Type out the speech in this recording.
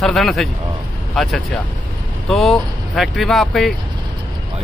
सरधन से जी। हाँ। अच्छा अच्छा, तो फैक्ट्री में आपके?